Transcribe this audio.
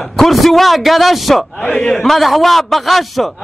Kursi waa gadasho, madax waa baqasho.